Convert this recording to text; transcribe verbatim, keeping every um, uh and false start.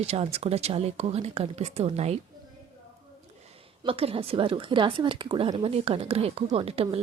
Chance కూడా చాలా ఎక్కువగానే కనిపిస్తూ ఉన్నాయి. మకర రాశి వారు రాశి వారికి కూడా హనుమాన్ యొక్క అనుగ్రహం ఎక్కువగా ఉండటం వల్ల.